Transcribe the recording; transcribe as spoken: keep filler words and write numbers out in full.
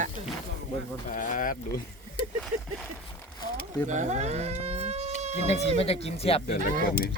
เบิ่งก่อน ดู ตื่นมา กินจังสีมันจะกินเสียบ แต่ละคนนี่